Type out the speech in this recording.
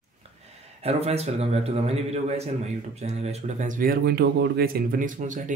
Hello friends, welcome back to the my video guys and my YouTube channel guys. Today friends, we are going to talk about guys Infinix phone setting.